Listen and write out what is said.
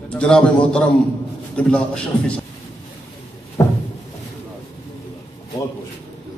जनाब मोहतरम क़िबला अशरफी। बहुत बहुत।